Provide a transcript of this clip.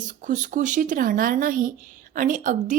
खुसखुशीत राहणार नाही आणि अगदी.